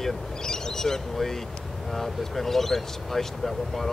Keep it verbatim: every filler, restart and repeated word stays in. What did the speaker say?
And, and certainly uh, there's been a lot of anticipation about what might